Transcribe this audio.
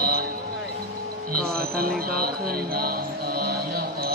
ก็ตอนนี้ก็ขึ้น